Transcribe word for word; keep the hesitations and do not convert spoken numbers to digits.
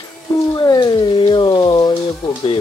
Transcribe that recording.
Way, oh,